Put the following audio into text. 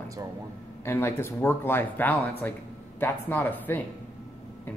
It's all one. And like this work-life balance, like that's not a thing in